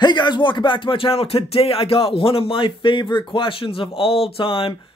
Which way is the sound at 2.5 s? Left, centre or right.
Left.